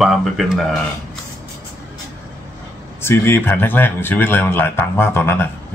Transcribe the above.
ปาล์มไปเป็น ซีดีแผ่นแรกๆของชีวิตเลยมันหลายตังค์มากตอนนั้นอ่ะ